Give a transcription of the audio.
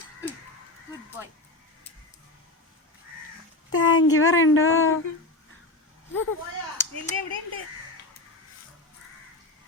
Good boy. Thank you പറയണ്ടോ? ഇല്ല, എവിടെയുണ്ട്?